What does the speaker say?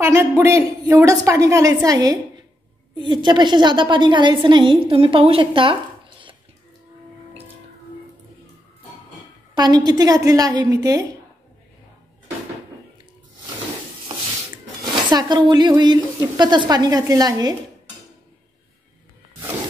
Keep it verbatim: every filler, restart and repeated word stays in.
पाण्यात बुडेल एवढंच पाणी घालायचं आहे, याच्यापेक्षा जादा पाणी घालायचं नाही. तुम्ही पाहू शकता पाणी किती घातलेलं आहे मी ते. साखर ओली होईल इतपतच पाणी घातलेलं आहे.